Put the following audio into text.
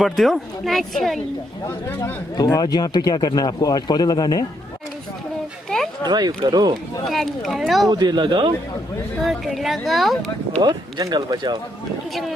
पढ़ते हो? तो आज यहाँ पे क्या करना है आपको? आज पौधे लगाने हैं? ड्राइव करो, पौधे लगाओ और जंगल बचाओ।